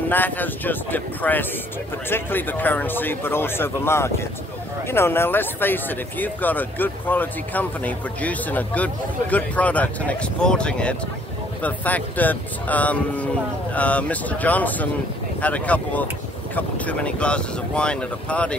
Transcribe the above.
And that has just depressed particularly the currency, but also the market. You know, now let's face it, if you've got a good quality company producing a good product and exporting it, the fact that Mr. Johnson had a couple too many glasses of wine at a party.